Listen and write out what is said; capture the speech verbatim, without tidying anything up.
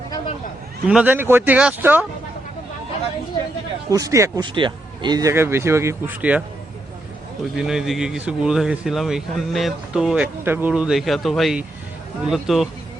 তোমরা জানি কই থেকে আসছো? কুষ্টিয়া। কুষ্টিয়া, এই জায়গায় বেশিরভাগই কুষ্টিয়া। ওই দিন ওইদিকে কিছু গরু দেখেছিলাম, এখানে তো একটা গরু দেখা তো ভাই, এগুলো তো।